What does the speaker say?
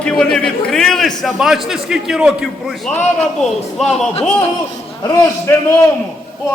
Вони відкрилися, бачите, скільки років пройшло. Слава Богу, слава Богу, рожденому.